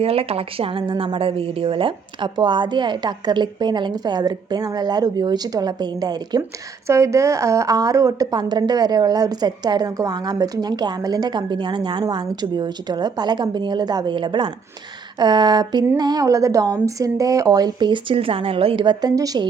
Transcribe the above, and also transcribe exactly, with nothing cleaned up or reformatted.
കളക്ഷനാണ് ഇന്ന് നമ്മുടെ വീഡിയോയിൽ. അപ്പോൾ ആദ്യമായിട്ട് അക്രലിക് പെയിൻറ്റ് അല്ലെങ്കിൽ ഫാബ്രിക് പെയിൻറ്റ് നമ്മളെല്ലാവരും ഉപയോഗിച്ചിട്ടുള്ള പെയിന്റ് ആയിരിക്കും. സോ ഇത് ആറ് തൊട്ട് പന്ത്രണ്ട് വരെയുള്ള ഒരു സെറ്റായിട്ട് നമുക്ക് വാങ്ങാൻ പറ്റും. ഞാൻ ക്യാമലിന്റെ കമ്പനിയാണ് ഞാൻ വാങ്ങിച്ച് ഉപയോഗിച്ചിട്ടുള്ളത്. പല കമ്പനികളും ഇത് അവൈലബിൾ ആണ്. പിന്നെ ഉള്ളത് ഡോംസിന്റെ ഓയിൽ പേസ്റ്റിൽസ് ആണ് ഉള്ളത്. ഇരുപത്തഞ്ച് ഷെയ്ഡ്.